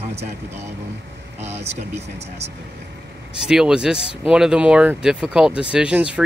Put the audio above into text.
Contact with all of them. It's going to be fantastic over there. Steele, was this one of the more difficult decisions for